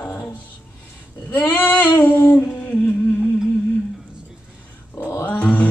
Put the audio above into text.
Then why?